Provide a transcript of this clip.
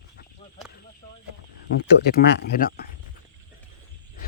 มันโตจักมากเลยเนาะ